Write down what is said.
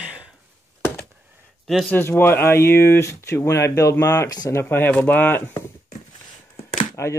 This is what I use to when I build MOCs, and if I have a lot, I